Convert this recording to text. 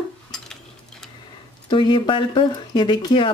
तो ये पल्प ये देखिए।